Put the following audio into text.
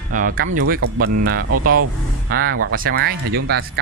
Cắm vô cái cọc bình ô tô hoặc là xe máy thì chúng ta.